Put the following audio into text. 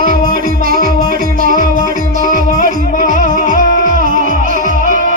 વાડી માં, વાડી માં, વાડી માં, વાડી માં.